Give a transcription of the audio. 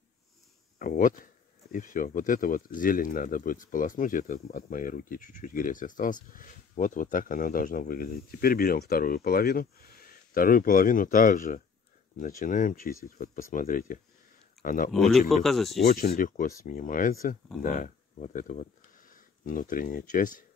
Вот и все. Вот это вот зелень надо будет сполоснуть. Это от моей руки чуть-чуть грязь осталась. Вот так она должна выглядеть. Теперь берем вторую половину. Вторую половину также начинаем чистить. Вот посмотрите. Она очень Ну, легко, оказывается, очень легко снимается. Ага. Да, вот эта вот внутренняя часть.